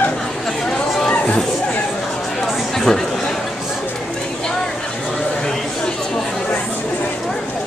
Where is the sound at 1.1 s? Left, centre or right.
Left.